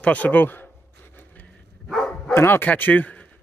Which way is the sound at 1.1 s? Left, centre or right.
Left.